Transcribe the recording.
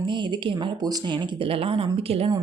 எதுக்கு என் மேலே பூசினேன், எனக்கு இதிலலாம் நம்பிக்கை இல்லைன்னு.